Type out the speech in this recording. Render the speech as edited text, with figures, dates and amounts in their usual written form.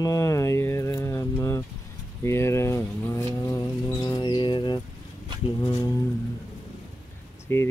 రామాయ రామాయ రామ రామాయ రామ.